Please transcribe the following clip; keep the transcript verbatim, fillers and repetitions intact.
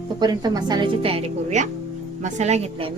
तोपर्यंत मसाल्याची तयारी करूया. मसाला घेतलाय.